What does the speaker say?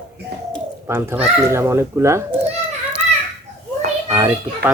পান্তা ভাত নিলাম অনেকগুলা, আর একটু।